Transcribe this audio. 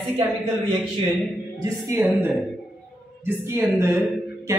ऐसी chemical reaction जिसके अंदर।